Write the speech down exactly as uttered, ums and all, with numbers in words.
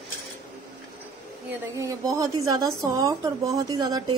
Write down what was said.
ये देखिए, ये बहुत ही ज्यादा सॉफ्ट और बहुत ही ज्यादा टेस्टी।